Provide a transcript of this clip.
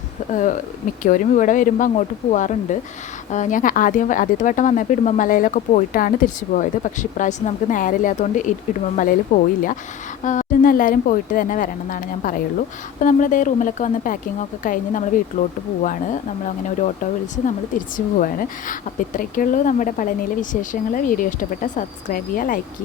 മിക്കവരും ഇവിടെ വരുമ്പോൾ അങ്ങോട്ട് പോകാറുണ്ട്. ഞാൻ ആദ്യത്തെ വട്ടം വന്നപ്പോൾ ഇടുമ്പമലയിലൊക്കെ പോയിട്ടാണ് തിരിച്ചു പോയത്. പക്ഷേ ഇപ്രാവശ്യം നമുക്ക് നേരമില്ലാത്തതുകൊണ്ട് ഇടുമ്പമലയിൽ പോയില്ല. ഇന്ന് എല്ലാവരും പോയിട്ട് തന്നെ വരണം എന്നാണ് ഞാൻ പറയുള്ളൂ. അപ്പോൾ നമ്മളിതേ റൂമിലൊക്കെ വന്ന് പാക്കിങ്ങൊക്കെ കഴിഞ്ഞ് നമ്മൾ വീട്ടിലോട്ട് പോവാണ്. നമ്മളങ്ങനെ ഒരു ഓട്ടോ വിളിച്ച് നമ്മൾ തിരിച്ചു പോവാണ്. അപ്പോൾ ഇത്രയൊക്കെയുള്ളൂ നമ്മുടെ പളനിയിലെ വിശേഷങ്ങൾ. വീഡിയോ ഇഷ്ടപ്പെട്ടാൽ സബ്സ്ക്രൈബ് ചെയ്യുക, ലൈക്ക് ചെയ്യുക.